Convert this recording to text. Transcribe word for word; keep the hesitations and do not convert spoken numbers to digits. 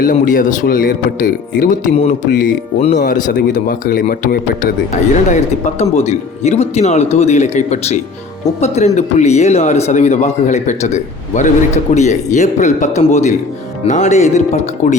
வெல்ல முடியாத சூழல் ஏற்பட்டு இருபத்தி மூணு புள்ளி ஒன்று ஆறு சதவீதம் வாக்குகளை மட்டுமே பெற்றது. இரண்டாயிரத்தி பத்தொம்போதில் இருபத்தி நாலு தொகுதிகளை கைப்பற்றி முப்பத்தி ரெண்டு புள்ளி ஏழு ஆறு சதவீத வாக்குகளை பெற்றது. வரவிருக்கக்கூடிய ஏப்ரல் பத்தொம்போதில் நாடே எதிர்பார்க்கக்கூடிய.